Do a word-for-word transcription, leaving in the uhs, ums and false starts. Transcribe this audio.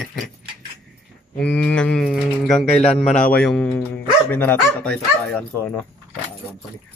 Kung hanggang kailan manawa yung sabihin na natin tatay-tatayan ko, ano, sa company.